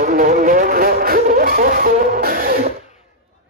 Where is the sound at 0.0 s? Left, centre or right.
Right.